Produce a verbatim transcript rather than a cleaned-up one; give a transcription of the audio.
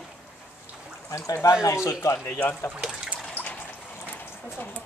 งั้นไปบ้านในสุดก่อนเดี๋ยวย้อนกลับมา ไปส่ง